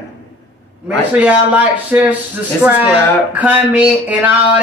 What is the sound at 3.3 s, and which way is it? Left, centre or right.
Speech, centre.